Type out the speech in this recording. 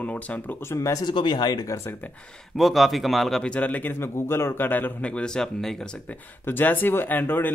Note 7 Pro, उसमें message को भी हाइड कर सकते हैं। वो काफ़ी कमाल का फीचर है, लेकिन इसमें गूगल और का डायलर होने की वजह से आप नहीं कर सकते। तो जैसे ही वो एंड्रॉइड